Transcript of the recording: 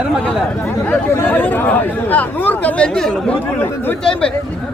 100 രൂപ ബെഞ്ച് 150.